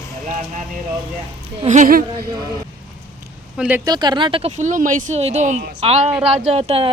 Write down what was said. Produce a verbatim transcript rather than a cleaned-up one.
ಎಲ್ಲ ಅನ್ನ ನೀರು ಅವ್ರಿಗೆ. ಒಂದು ಲೆಕ್ಕದಲ್ಲಿ ಕರ್ನಾಟಕ ಫುಲ್ಲು ಮೈಸೂರು ಇದು ಆ ರಾಜ ತ.